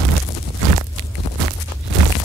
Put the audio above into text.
(no speech)